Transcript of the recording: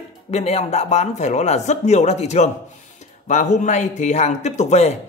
Bên em đã bán phải nói là rất nhiều ra thị trường. Và hôm nay thì hàng tiếp tục về.